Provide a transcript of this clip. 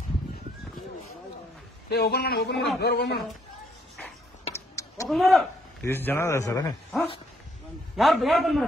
Open ಮಾಡು, open ಮಾಡು, door open ಮಾಡು. ಓಪನ್ ಮಾಡು. ಎಷ್ಟು ಜನ ಅದಾರ ಸರ್? ಯಾರು ಬಂದ್?